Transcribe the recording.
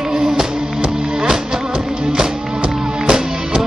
At night.